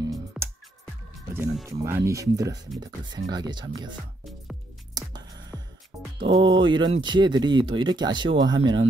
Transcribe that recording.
어제는 좀 많이 힘들었습니다. 그 생각에 잠겨서. 또 이런 기회들이 또 이렇게 아쉬워하면은.